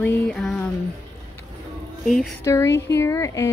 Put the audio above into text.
Really Eastery here.